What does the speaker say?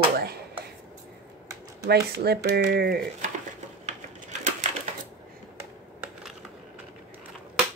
Rice Leopard.